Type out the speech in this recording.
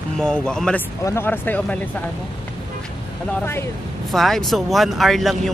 MOA. Umalis, anong oras tayo umalis sa ano? Anong oras? 5. 5. So, 1 hour lang yung